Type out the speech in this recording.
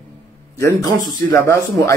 Il y a une grande société là-bas.